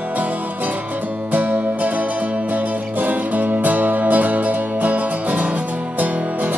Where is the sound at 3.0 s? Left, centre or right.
Right.